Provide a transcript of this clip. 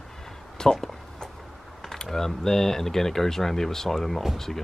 top there, and again it goes around the other side. I'm not obviously going